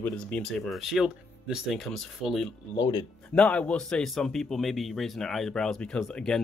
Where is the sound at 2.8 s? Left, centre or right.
Centre.